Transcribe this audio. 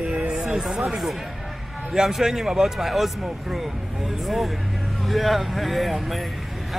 Automático. Yeah, I'm showing him about my Osmo Pro. No. Yeah, man. Yeah, man.